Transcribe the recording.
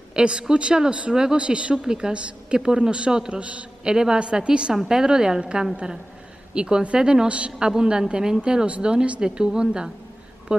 Escucha los ruegos y súplicas que por nosotros eleva hasta ti San Pedro de Alcántara, y concédenos abundantemente los dones de tu bondad. Por